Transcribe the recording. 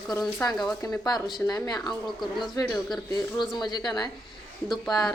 करून सांगावं की मी पारुशी नाही, मी आंघोळ करूनच व्हिडिओ करते रोज. म्हणजे का नाही दुपार.